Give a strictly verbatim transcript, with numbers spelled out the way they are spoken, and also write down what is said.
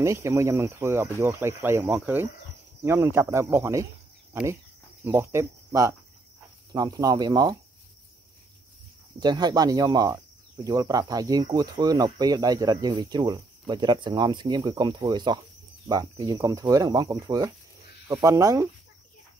នេះជាមួយខ្ញុំនឹងធ្វើបញ្យល់ខ្លីៗឲ្យបងឃើញខ្ញុំនឹងចាប់ផ្ដើមបោះអានេះអានេះអំបោះទេពបាទថ្នមថ្នមវាមកអញ្ចឹងហើយបានខ្ញុំមកបញ្យល់ប្រាប់ថាយើងគួរធ្វើនៅពេលដែលចរិតយើងវាជ្រួលបើចរិតសងំស្ងៀមគឺកុំធ្វើឲ្យសោះបាទគឺយើងកុំធ្វើហ្នឹងបងកុំធ្វើក៏ប៉ុណ្ណឹង។